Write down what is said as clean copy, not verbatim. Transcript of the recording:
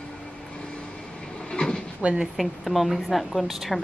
When they think the mummy's not going to turn